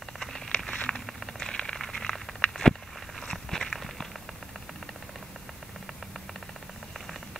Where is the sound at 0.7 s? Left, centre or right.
Left.